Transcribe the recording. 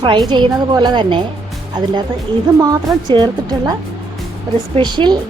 Fry ചെയ്യുന്നത് പോലെ തന്നെ അതിന്റെ അകത്ത് ഇത് മാത്രം ചേർത്തിട്ടുള്ള ഒരു സ്പെഷ്യൽ.